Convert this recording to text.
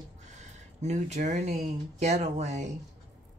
New journey, getaway.